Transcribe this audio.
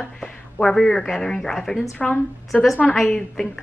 Wherever you're gathering your evidence from. So this one I think